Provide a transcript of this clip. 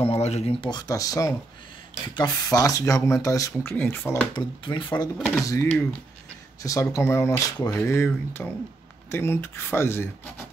Uma loja de importação, fica fácil de argumentar isso com o cliente. Falar, o produto vem fora do Brasil, você sabe como é o nosso correio, então tem muito o que fazer.